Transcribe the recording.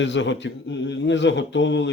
Не заготовили.